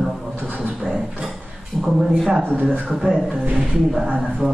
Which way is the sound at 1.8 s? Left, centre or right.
Centre.